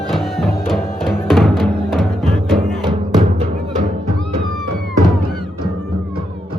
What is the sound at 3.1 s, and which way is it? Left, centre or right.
Music, right.